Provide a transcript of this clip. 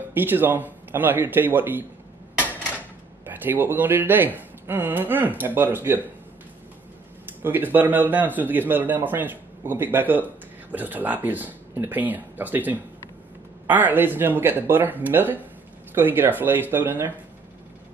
Each his own. I'm not here to tell you what to eat. But I tell you what we're going to do today. That butter's good. We'll get this butter melted down. As soon as it gets melted down, my friends, we're going to pick back up with those tilapias in the pan. Y'all stay tuned. All right, ladies and gentlemen, we got the butter melted. Let's go ahead and get our fillets thrown in there.